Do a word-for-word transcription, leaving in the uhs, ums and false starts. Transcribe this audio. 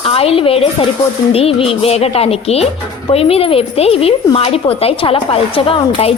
Oil వేడే సరిపోతుంది ఇవి వేగటానికి. పొయ్యి మీద వేపితే ఇవి మాడిపోతాయి, చాలా పల్చగా ఉంటాయి.